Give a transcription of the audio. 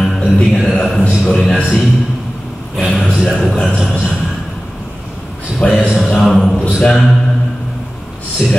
Penting adalah fungsi koordinasi yang harus dilakukan sama-sama supaya sama-sama memutuskan segala.